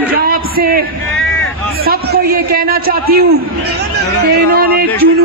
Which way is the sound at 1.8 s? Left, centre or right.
Right.